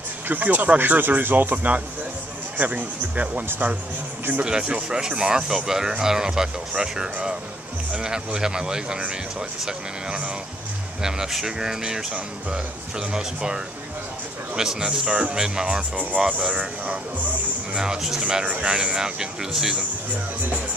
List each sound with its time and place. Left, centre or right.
0.3 s speech: right
4.5 s speech: centre
11.0 s speech: centre
13.1 s speech: centre
14.6 s speech: centre
17.7 s speech: centre
18.2 s speech: right